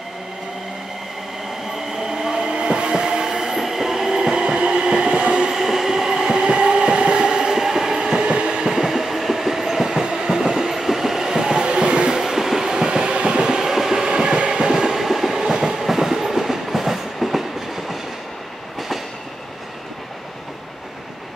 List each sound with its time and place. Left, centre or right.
2.0 s train: right
5.5 s train: centre
7.6 s train: centre; by 8.7 s right
8.7 s train: centre
11.6 s music: right
12.1 s train: centre
12.6 s train: right
13.4 s train: centre
14.0 s train: right
14.9 s train: centre